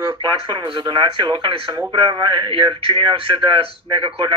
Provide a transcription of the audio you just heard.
platformu za donacije lokalnih samouprava, jer čini nam se da nekako